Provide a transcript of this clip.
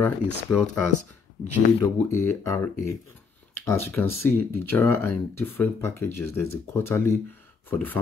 Is spelled as Jaara. As you can see, the Jaara are in different packages. There's the quarterly for the